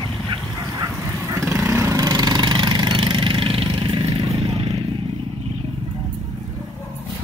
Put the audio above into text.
(no speech)